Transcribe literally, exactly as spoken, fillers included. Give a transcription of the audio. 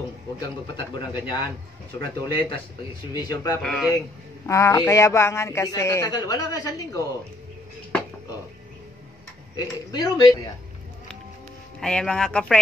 Huwag kang magpatakbo ng ganyan. Sobrang tulin, tas exhibition pa, pagdating. Ah, Eh, hindi kayabangan kasi. Ka tatagal. Wala nga isang linggo. Oh. Eh, biro may. Ayan mga ka-friend.